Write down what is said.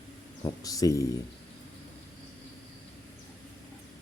64